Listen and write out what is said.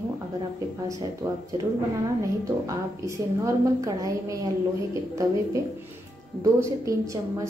हूँ। अगर आपके पास है तो आप ज़रूर बनाना, नहीं तो आप इसे नॉर्मल कढ़ाई में या लोहे के तवे पे 2 से 3 चम्मच।